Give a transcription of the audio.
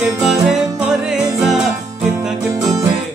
বারে মরে যা, থাকতে।